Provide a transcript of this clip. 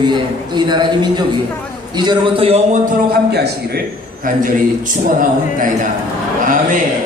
위에 또 이 나라 이민족 위에 이제로부터 영원토록 함께 하시기를 간절히 축원하옵나이다. 아멘.